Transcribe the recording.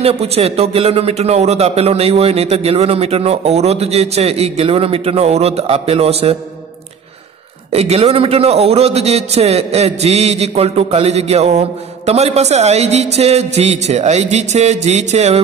પૂછે તો ગેલ્વેનોમીટરનો અવરોધ આપેલો નહીં હોય, નહીં તો ગેલ્વેનોમીટરનો અવરોધ જે છે એ ગેલ્વેનોમીટરનો અવરોધ આપેલો હશે. એ ગેલ્વેનોમીટરનો અવરોધ જે છે એ જી is equal to ખાલી જગ્યા ઓહમ. તમારી પાસે આઈજી છે, જી છે, આઈજી છે, જી છે. હવે.